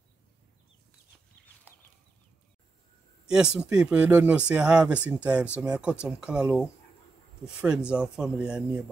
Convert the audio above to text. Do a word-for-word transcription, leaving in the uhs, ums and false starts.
Yes, some people, you don't know, say harvesting time, so I cut some callaloo for friends and family and neighbors.